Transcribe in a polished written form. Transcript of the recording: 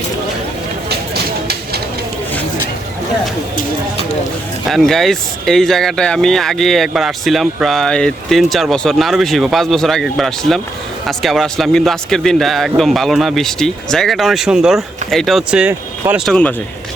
And guys, এই জায়গাটায় আমি আগে একবার আসছিলাম, প্রায় 3-4 বছর না আরও বেশি, 5 বছর আগে একবার আসছিলাম। আজকে আবার আসলাম, কিন্তু আজকের দিনটা একদম ভালো না, বৃষ্টি। জায়গাটা অনেক সুন্দর। এইটা হচ্ছে কলেজটা কোন পাশে?